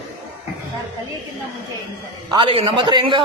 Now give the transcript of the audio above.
Sir, ಕಲಿಯೋಕ್ಕಿಂತ ಮುಂಚೆ ಹೆಂಗ್ sir? ಅಲ್ಲಿ ನಮ್ಮ ಹತ್ರ ಹೆಂಗ್?